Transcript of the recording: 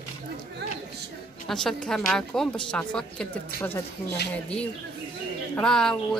غنشاركها معكم باش تعرفوا كدير تخرج هاد الحنة هادي. راه.